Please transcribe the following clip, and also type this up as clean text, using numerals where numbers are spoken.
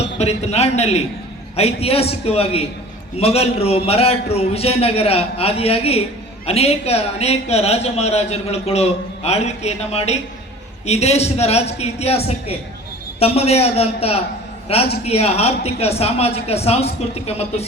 ಭರಿತ ನಾಡಿನಲ್ಲಿ ಐತಿಹಾಸಿಕವಾಗಿ ಮೊಘಲರು, ಮರಾಠರು, ವಿಜಯನಗರ ಆದಿಯಾಗಿ ಅನೇಕ ಅನೇಕ ರಾಜ ಮಹಾರಾಜರುಗಳು ಆಳ್ವಿಕೆಯನ್ನು ಮಾಡಿ ಈ ದೇಶದ ರಾಜಕೀಯ ಇತಿಹಾಸಕ್ಕೆ ತಮ್ಮದೇ ಆದಂಥ ರಾಜಕೀಯ, ಆರ್ಥಿಕ, ಸಾಮಾಜಿಕ, ಸಾಂಸ್ಕೃತಿಕ ಮತ್ತು